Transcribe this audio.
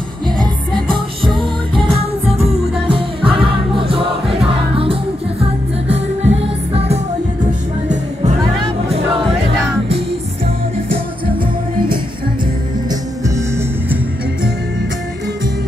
یه اسم پرشور که رمز بودنه، منم مجاهدم. همون که خط قرمز برای دشمنه، منم مجاهدم. ایستاد فاتحانه یک تنه.